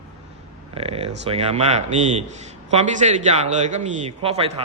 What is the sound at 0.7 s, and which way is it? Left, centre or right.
A man's voice, centre.